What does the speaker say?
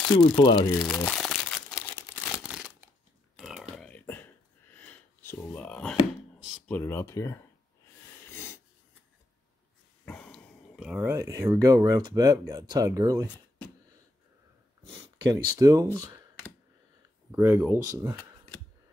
See what we pull out here today. All right. So we'll split it up here. All right, here we go. Right off the bat, we got Todd Gurley, Kenny Stills, Greg Olsen,